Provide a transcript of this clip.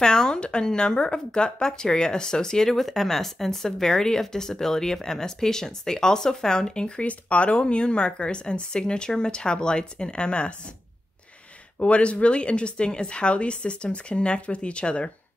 Found a number of gut bacteria associated with MS and severity of disability of MS patients. They also found increased autoimmune markers and signature metabolites in MS. But what is really interesting is how these systems connect with each other.